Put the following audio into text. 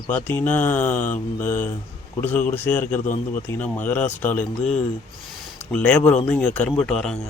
பார்த்தீங்கன்னா இந்த குடிசை குடிசையாக இருக்கிறது வந்து பார்த்திங்கன்னா மகாராஷ்டிராலேருந்து லேபர் வந்து இங்கே கரும்பு வெட்ட வராங்க.